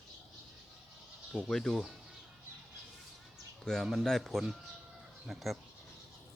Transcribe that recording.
ปลูกไว้ดู เผื่อมันได้ผล นะครับ